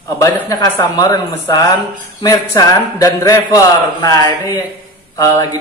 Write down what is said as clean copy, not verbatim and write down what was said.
Banyaknya customer yang memesan merchant dan driver. Nah, ini lagi.